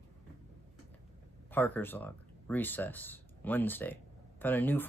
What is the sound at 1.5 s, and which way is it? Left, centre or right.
Speech, centre.